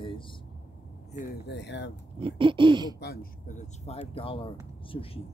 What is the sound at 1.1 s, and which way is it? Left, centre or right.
Speech, left.